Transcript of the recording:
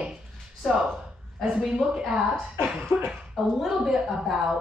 So, as we look at a little bit about